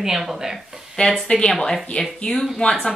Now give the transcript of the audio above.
Gamble there. That's the gamble. If you want something